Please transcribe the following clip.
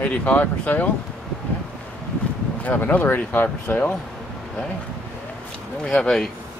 85 for sale. Okay. We have another 85 for sale. Okay. And then we have a